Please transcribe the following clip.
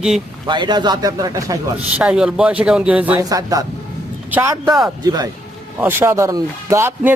কি? ভাই, এটা জাতে আপনার একটা শাহিওয়াল। শাহিওয়াল। বয়সে কেমন কি হয়েছে? ভাই, 4 দাঁত। 4 দাঁত? জি ভাই। অসাধারণ দাঁত নিয়ে।